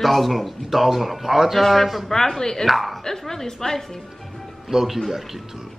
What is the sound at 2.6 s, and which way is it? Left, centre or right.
Speech, centre.